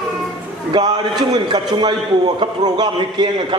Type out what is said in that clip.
Gari chung in ka chu ngai pua, ka program hi keng ah ka